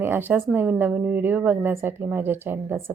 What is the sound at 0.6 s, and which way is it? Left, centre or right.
A woman's voice, centre.